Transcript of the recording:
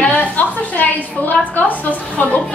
Achterste rij is voorraadkast. Dat is gewoon op.